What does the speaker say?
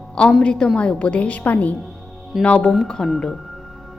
অমৃতময় উপদেশবাণী, নবম খণ্ড।